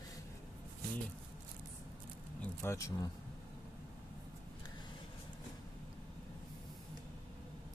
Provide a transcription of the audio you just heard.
І, як бачимо,